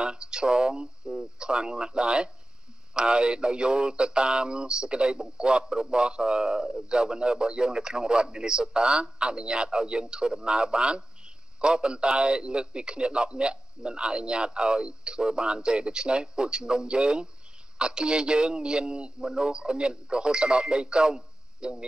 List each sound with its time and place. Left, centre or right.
0.0 s a man's voice: right